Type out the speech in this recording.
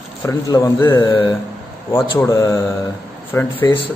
ஃப்ரண்ட்டில் வந்து வாட்சோட front face.